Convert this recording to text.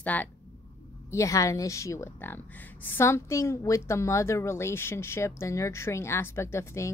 That you had an issue with them. Something with the mother relationship, the nurturing aspect of things.